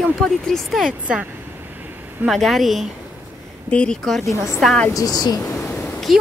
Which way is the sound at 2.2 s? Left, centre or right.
Centre.